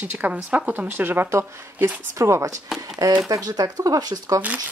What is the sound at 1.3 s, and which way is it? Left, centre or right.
Speech, right.